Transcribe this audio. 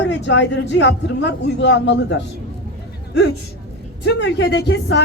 Ve caydırıcı yaptırımlar uygulanmalıdır. 3. Tüm ülkedeki